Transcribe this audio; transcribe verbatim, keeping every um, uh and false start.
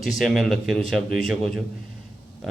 પચીસ એમએલ લખેલું છે, આપ જોઈ શકો છો.